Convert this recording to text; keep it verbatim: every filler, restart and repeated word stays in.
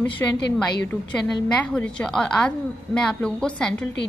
Student in my YouTube channel. मैं हूं ऋचा और आज मैं आप लोगों को सेंट्रल टी।